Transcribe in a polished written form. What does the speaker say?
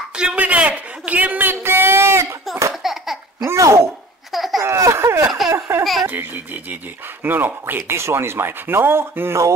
Give me that! Give me that! No! No, no. Okay, this one is mine. No, no.